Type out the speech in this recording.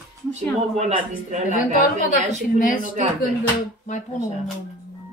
Și movul ăla dintre ăla galben, Eventual, numai dacă ia și pune unul filmezi, știi, galben. când mai pun Așa. un.